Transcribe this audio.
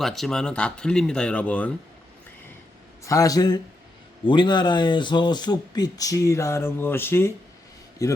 같지만은 다 틀립니다, 여러분. 사실 우리나라에서 쑥비치라는 것이.